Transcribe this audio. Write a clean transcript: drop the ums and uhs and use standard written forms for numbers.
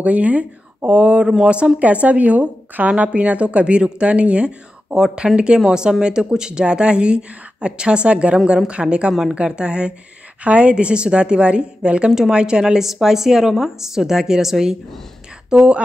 गई हैं और मौसम कैसा भी हो खाना पीना तो कभी रुकता नहीं है और ठंड के मौसम में तो कुछ ज़्यादा ही अच्छा सा गरम गरम खाने का मन करता है। Hi, this is Sudha Tiwari, welcome to my channel spicy aroma Sudha की रसोई। तो।